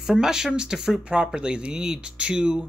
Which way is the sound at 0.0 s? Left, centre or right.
Centre.